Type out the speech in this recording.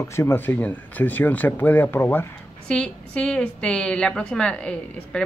Próxima sesión se puede aprobar. Sí, la próxima, esperemos.